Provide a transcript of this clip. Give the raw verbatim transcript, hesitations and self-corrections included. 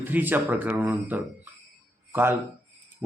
थ्रीच्या प्रकरणानंतर काल.